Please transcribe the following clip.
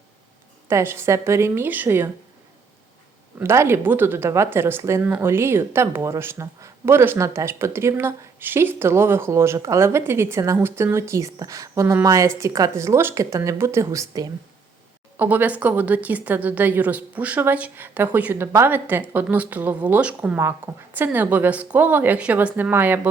Теж все перемішую. Далі буду додавати рослинну олію та борошно. Борошна теж потрібно 6 столових ложок, але ви дивіться на густину тіста, воно має стікати з ложки та не бути густим. Обов'язково до тіста додаю розпушувач та хочу додати 1 столову ложку маку. Це не обов'язково, якщо у вас немає або